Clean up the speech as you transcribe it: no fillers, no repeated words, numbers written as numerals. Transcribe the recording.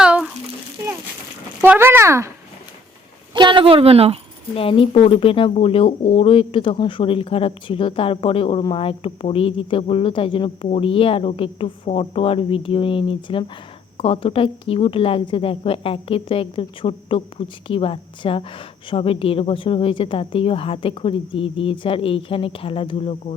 পড়বে না কেন? পড়বে না? ন্যানি পড়বে না বলেও ওরও একটু তখন শরীর খারাপ ছিল, তারপরে ওর মা একটু পড়িয়ে দিতে বললো, তাই জন্য পড়িয়ে আর ওকে একটু ফটো আর ভিডিও নিয়ে নিয়েছিলাম। কতটা কিউট লাগছে দেখো, একে তো একদম ছোট্ট পুচকি বাচ্চা, সবে 1.5 বছর হয়েছে, তাতেই ও হাতে খড়ি দিয়ে দিয়েছে। আর এইখানে খেলাধুলো করছে।